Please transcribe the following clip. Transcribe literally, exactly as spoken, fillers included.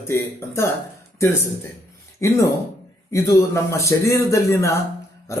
ಅಂತ ತಿಳಿಸುತ್ತೆ. ಇನ್ನು ಇದು ನಮ್ಮ ಶರೀರದಲ್ಲಿನ.